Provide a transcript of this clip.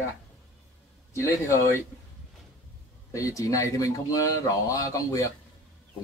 Chị Lê Thị Hợi thì chị này thì mình không rõ công việc.